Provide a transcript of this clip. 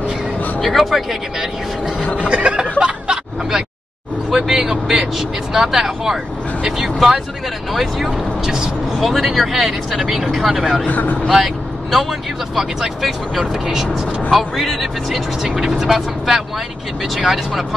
Your girlfriend can't get mad at you for that. I'm like, quit being a bitch. It's not that hard. If you find something that annoys you, just hold it in your head instead of being a cunt about it. Like, no one gives a fuck. It's like Facebook notifications. I'll read it if it's interesting, but if it's about some fat whiny kid bitching, I just want to punch.